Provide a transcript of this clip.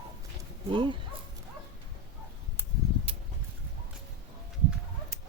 І.